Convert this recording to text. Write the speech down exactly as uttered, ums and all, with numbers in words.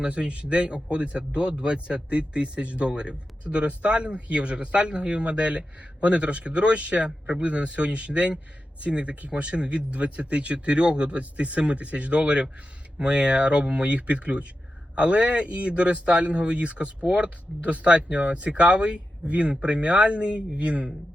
На сьогоднішній день обходиться до двадцяти тисяч доларів. Це дорестайлінг, є вже рестайлінгові моделі, вони трошки дорожчі. Приблизно на сьогоднішній день цінник таких машин від двадцяти чотирьох до двадцяти семи тисяч доларів. Ми робимо їх під ключ. Але і дорестайлінговий Disco Sport достатньо цікавий, він преміальний, він